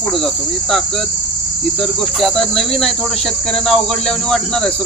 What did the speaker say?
पुढे जातो. म्हणजे ताकद, इतर गोष्टी आता नवीन आहे, थोडं शेतकऱ्यांना अवघडल्याने वाटणार आहे.